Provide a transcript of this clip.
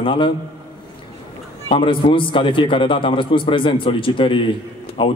Am răspuns, ca de fiecare dată, am răspuns prezent solicitării.